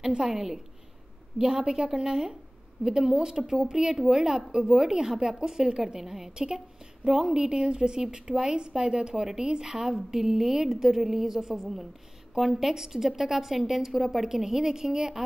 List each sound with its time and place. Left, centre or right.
0.0 s a woman's voice: centre